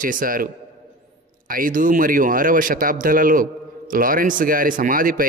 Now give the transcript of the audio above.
చేశారు. 5 మరియు 6వ శతాబ్దాలలో లారెన్స్ గారి సమాధిపై.